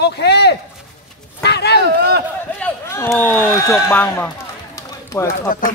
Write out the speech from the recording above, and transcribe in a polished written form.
អូខេ ដាក់ទៅ អូជាប់បាំងបាទបើអត់។